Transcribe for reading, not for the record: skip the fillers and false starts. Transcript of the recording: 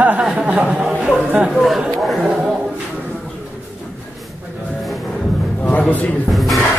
Ma così.